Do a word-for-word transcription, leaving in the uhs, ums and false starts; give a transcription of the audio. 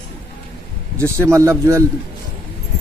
जिससे मतलब जो है।